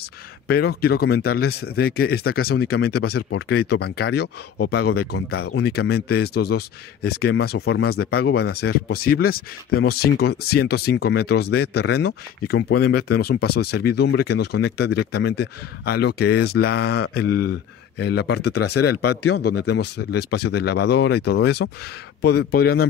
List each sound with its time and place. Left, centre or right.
0.5 s speech: left
17.2 s speech: left
17.9 s speech: left
18.6 s speech: left
19.2 s speech: left